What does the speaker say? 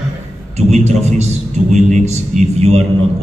To win trophies, to win leagues, if you are not.